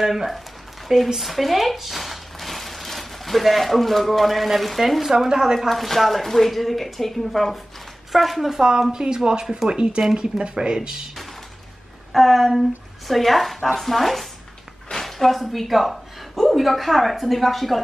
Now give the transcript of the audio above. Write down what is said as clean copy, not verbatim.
Baby spinach with their own logo on it and everything. So I wonder how they package that, like where did it get taken from? Fresh from the farm, please wash before eating, keep in the fridge. So yeah, that's nice. What else have we got? Oh, we got carrots, and they've actually got